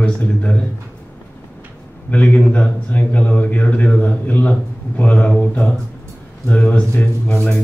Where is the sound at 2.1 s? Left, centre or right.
Left.